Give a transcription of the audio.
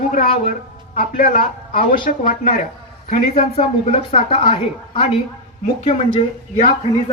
भूग्रहावर आपल्याला आवश्यक वाटणाऱ्या खनिजांचा मुबलक साठा आहे आणि मुख्य म्हणजे या खनिजा.